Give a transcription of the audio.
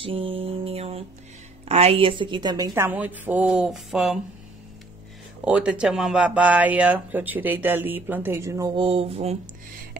Aí, essa aqui também tá muito fofa. Outra samambaia que eu tirei dali, plantei de novo.